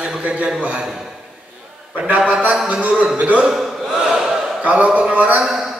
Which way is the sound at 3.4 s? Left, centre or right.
Centre.